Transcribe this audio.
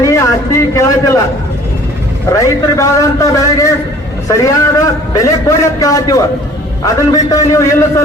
ಆಸ್ತಿ ಕೇಳತ್ತಿಲ್ಲ. ರೈತರು ಬೆಳೆದಂತ ಬೆಳೆಗೆ ಸರಿಯಾದ ಬೆಲೆ ಕೊಡಿ ಅಂತ ಕೇಳತ್ತೀವ. ಅದನ್ನ ಬಿಟ್ಟು ನೀವು ಇಲ್ಲ.